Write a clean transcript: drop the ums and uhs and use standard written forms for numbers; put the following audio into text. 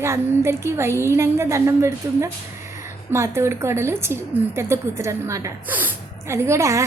అందరికీ వైనంగా దండం పెడుతుందో. మా తోడుకోడలు పెద్ద కూతురు అన్నమాట. అది కూడా.